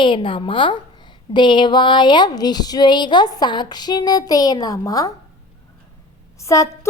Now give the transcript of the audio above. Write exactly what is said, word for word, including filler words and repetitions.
നമ. ദേവായ വിശ്വൈക സാക്ഷിണ തേ നമ. സത്വ.